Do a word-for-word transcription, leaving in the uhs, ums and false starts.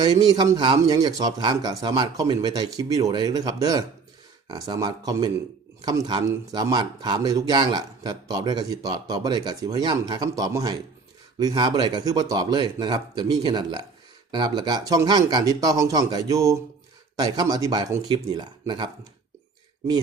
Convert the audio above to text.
มีคำถามหยังอยากสอบถามก็สามารถคอมเมนต์ไว้ใต้คลิปวิดีโอได้เลยครับเด้อ อ่าสามารถคอมเมนต์คำถามสามารถถามได้ทุกอย่างล่ะถ้าตอบได้ก็สิตอบตอบบ่ได้ก็สิพยายามหาคำตอบมาให้ หรือหาบ่ได้ก็คือบ่ตอบเลยนะครับจะมีแค่นั้นแหละนะครับแล้วก็ช่องทางการติดต่อของช่องก็อยู่ใต้คำอธิบายของคลิปนี่แหละนะครับ มี